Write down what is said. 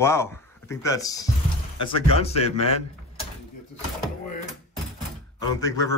Wow, I think that's a gun save, man. Get this out of the way. I don't think we've ever